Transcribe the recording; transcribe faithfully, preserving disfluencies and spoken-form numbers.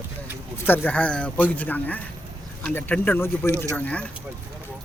இஃப்தாருக்காக போய்கிட்டு இருக்காங்க. அந்த டென்ட்டை நோக்கி போய்கிட்டு இருக்காங்க.